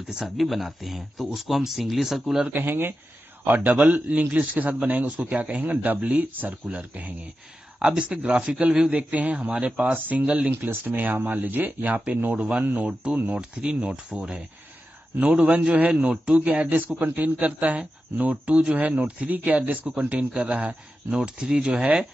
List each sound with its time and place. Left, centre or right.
0.1 s speech: centre
2.4 s a man's voice: right
7.8 s a man's voice: centre
10.7 s a man's voice: right
12.4 s a man's voice: right
15.4 s a man's voice: right
16.6 s a man's voice: right
21.1 s speech: centre